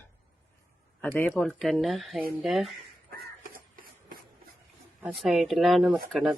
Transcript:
അതേപോലെ തന്നെ അതിന്റെ ആ സൈഡിലാണ് നിൽക്കണത്.